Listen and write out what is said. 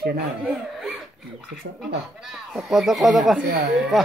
Txhob quaj, txhob quaj, txhob quaj.